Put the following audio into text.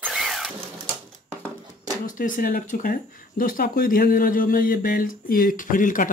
दोस्तों ये सिलाई लग चुका है। दोस्तों आपको ये ध्यान देना, जो मैं ये बेल ये फ्रिल काटा।